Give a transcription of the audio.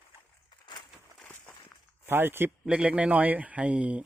ถ่ายคลิปเล็กๆน้อยๆให้